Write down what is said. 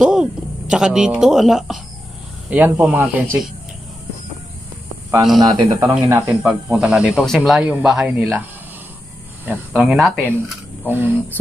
Tsaka dito, ano. Ayan po mga kensik. Paano natin, tatanungin natin pag punta na dito kasi malayo yung bahay nila. Yan, tatanungin natin kung